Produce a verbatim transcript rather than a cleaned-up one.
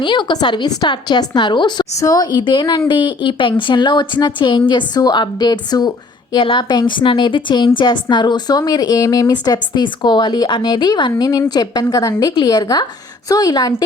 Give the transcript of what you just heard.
ఒక service start చేస్తున్నారు. So ఇదేనండి ఈ పెన్షన్లో వచ్చిన చేంజెస్, అప్డేట్స్, ఎలా పెన్షన్ అనేది చేంజ్ చేస్తున్నారు. సో మీరు ఏమేమి స్టెప్స్ తీసుకోవాలి అనేది ఇవన్నీ నేను చెప్పాను కదండి క్లియర్గా. సో ఇలాంటి.